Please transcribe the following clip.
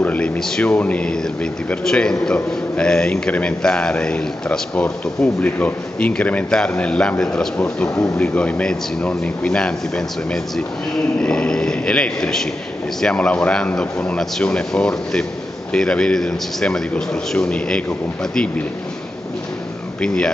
Le emissioni del 20%, incrementare il trasporto pubblico, incrementare nell'ambito del trasporto pubblico i mezzi non inquinanti, penso ai mezzi elettrici. Stiamo lavorando con un'azione forte per avere un sistema di costruzioni ecocompatibili. Quindi